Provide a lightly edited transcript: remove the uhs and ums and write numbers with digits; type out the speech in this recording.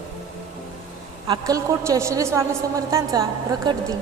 अक्कलकोटच्या श्री स्वामी समर्थांचा प्रकट दिन.